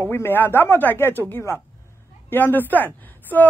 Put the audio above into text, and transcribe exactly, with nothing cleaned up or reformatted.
Women hand. How much I get to give am? You understand? So.